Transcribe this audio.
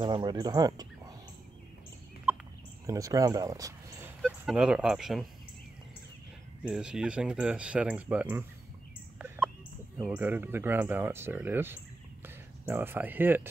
Then I'm ready to hunt. And it's ground balance. Another option is using the settings button, and we'll go to the ground balance. There it is. Now if I hit